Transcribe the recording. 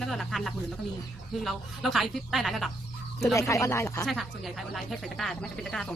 แล้วก็หลักพันหลักหมื่นแล้วก็มีคือเราขายได้หลายระดับ ส่วนใหญ่ขายออนไลน์เหรอคะ ใช่ค่ะส่วนใหญ่ขายออนไลน์แพ็คใส่ตะกร้าใช่ไหมจะเป็นตะกร้าของ